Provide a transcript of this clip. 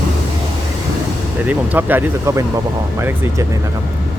แต่ที่ผมชอบใจที่สุดก็เป็นบพหหมายเลข47นี่นะครับ